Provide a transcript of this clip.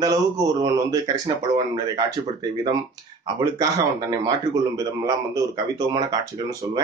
அளவுக்கு ஒருவன் வந்து கரிசனப்படுவான் என்பதை காட்சிப்படுத்திய விதம், அவளுக்காக அவன் தன்னை மாற்றிக்கொள்ளும் விதம்லாம் வந்து ஒரு கவித்துவமான காட்சிகள்னு சொல்லுவேன்.